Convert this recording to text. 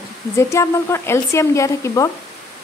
যেতিয়া আপোনালোকৰ LCM দিয়া থাকিব।